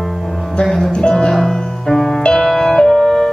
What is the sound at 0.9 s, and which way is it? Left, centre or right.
Music, left.